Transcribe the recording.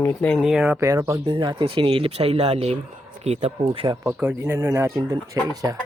Na hindi na, pero pag doon natin sinilip sa ilalim, kita po siya. Pag inano natin doon isa-isa.